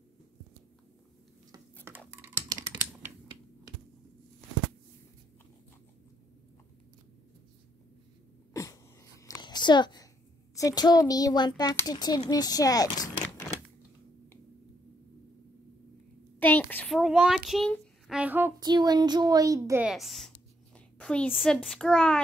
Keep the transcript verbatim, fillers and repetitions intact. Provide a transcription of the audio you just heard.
So, so Toby went back to Tidmouth Shed. Thanks for watching. I hope you enjoyed this. Please subscribe.